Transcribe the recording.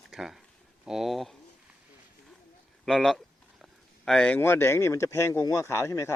ค่ะอ๋อ เรา ไอ้งัวแดงนี่มันจะแพงกว่างัวขาวใช่ไหมครับ?